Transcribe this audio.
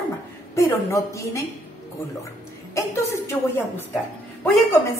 Pero no tienen color. Entonces yo voy a buscar. Voy a comenzar.